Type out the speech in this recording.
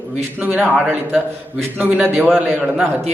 ವಿಷ್ಣುವಿನ ಆಡಳಿತ, ವಿಷ್ಣುವಿನ ದೇವಾಲಯಗಳನ್ನು ಅತಿ.